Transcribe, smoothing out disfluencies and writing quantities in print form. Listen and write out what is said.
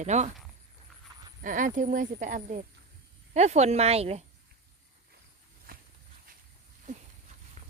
เนาะ อ่ะถือมือสิไปอัปเดต เฮ้ยฝนมาอีกเลย